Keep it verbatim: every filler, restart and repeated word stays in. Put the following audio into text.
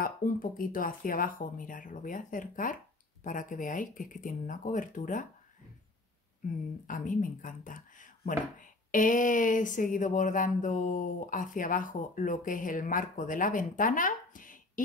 Un poquito hacia abajo, mirad, os lo voy a acercar para que veáis que es que tiene una cobertura, a mí me encanta. Bueno, he seguido bordando hacia abajo lo que es el marco de la ventana.